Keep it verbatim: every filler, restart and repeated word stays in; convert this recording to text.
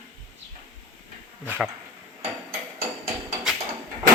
นะครับ